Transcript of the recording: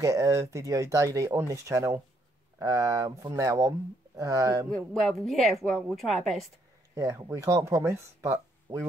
Get a video daily on this channel from now on. Well, we'll try our best. Yeah, we can't promise, but we